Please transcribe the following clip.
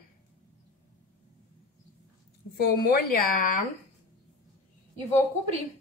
Vou molhar e vou cobrir.